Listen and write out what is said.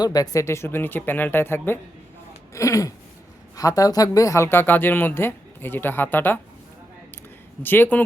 Back সাইডে শুধু নিচে প্যানেলটাই থাকবে, হাতাও থাকবে হালকা কাজের মধ্যে। এই যেটা হাতাটা, যে কোনো।